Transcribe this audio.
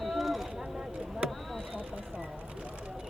ด้านหน้าเขียนว่า กปปส.